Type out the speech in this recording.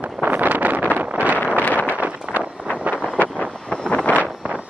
(no speech)